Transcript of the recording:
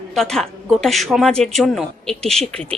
তথা গোটা সমাজের জন্য একটি স্বীকৃতি।